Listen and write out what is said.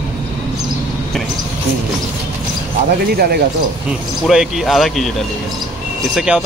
नहीं, आधा केजी डालेगा तो पूरा एक ही आधा केजी डालिएगा। इससे क्या होता है?